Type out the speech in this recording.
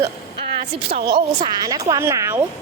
12 องศานะความหนาว